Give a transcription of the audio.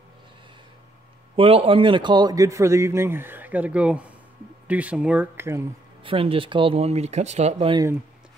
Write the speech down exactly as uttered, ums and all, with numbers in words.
Well, I'm gonna call it good for the evening. I gotta go do some work, and a friend just called, wanted me to stop by and